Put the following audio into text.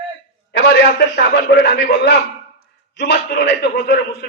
এবার ইয়াসের শাবান বলেন, আমি বললাম জুমার তুলনায় তো ফজরের মুসল্লি।